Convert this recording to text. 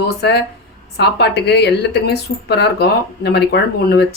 தோசை, சாப்பாட்டுக்கு எல்லாத்துக்குமே சூப்பராக இருக்கும். இந்த மாதிரி குழம்பு ஒன்று வச்சு.